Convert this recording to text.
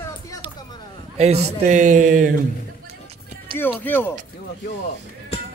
¿Qué hubo, qué hubo? ¿Qué hubo, qué hubo?